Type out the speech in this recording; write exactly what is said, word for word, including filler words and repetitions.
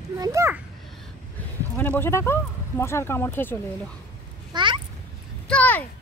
ওখানে বসে থাকো, মশার কামড় খেয়ে চলে এলো।